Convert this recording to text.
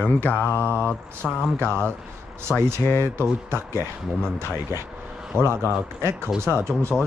兩架、三架細車都得嘅，冇問題嘅。好啦，個 Echo 啊，眾所。